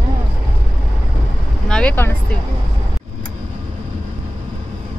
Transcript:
ನಾವೇ ಕಾಣಿಸ್ತೀವಿ.